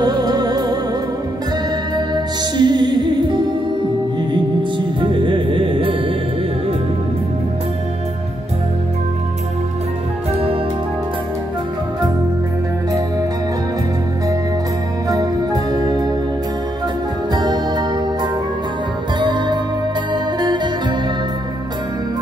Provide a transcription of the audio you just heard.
心间。